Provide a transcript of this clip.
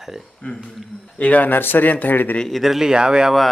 ಈಗ ನರ್ಸರಿ ಅಂತ ಹೇಳಿದ್ರಿ, ಇದರಲ್ಲಿ ಯಾವ ಯಾವ